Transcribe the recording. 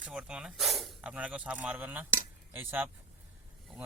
বর্তমানে আপনারা কেউ সাপ মারবেন না। এই সাপ।